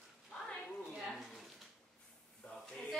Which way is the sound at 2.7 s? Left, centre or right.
Centre.